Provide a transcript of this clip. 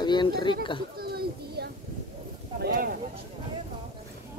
Bien rica. Todo el día.